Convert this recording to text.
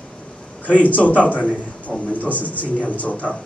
可以做到的呢，我们都是尽量做到。